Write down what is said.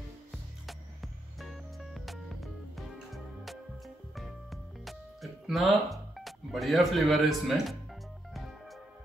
इतना बढ़िया फ्लेवर है इसमें।